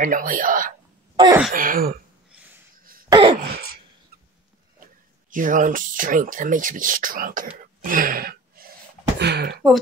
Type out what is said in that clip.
Noya. Your own strength that makes me stronger. What?